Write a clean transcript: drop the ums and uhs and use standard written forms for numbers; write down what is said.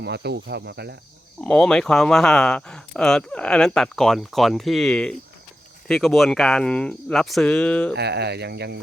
เอาตู้เข้ามากันแล้ว หมอหมายความว่า อันนั้นตัดก่อนที่กระบวนการรับซื้อ เออยัง